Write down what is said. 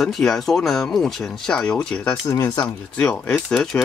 整体来说呢，目前夏油杰在市面上也只有 SHF。